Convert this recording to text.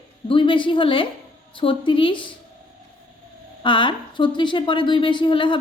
2 বেশি হলে 36, আর 36-এর পরে 2 বেশি হলে হবে।